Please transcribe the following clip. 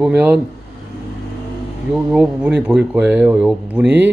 보면 요 부분이 보일 거예요. 요 부분이.